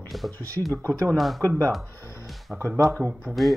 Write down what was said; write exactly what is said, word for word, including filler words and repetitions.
Il n'y a pas de souci. De l'autre côté, on a un code barre. Un code barre que vous pouvez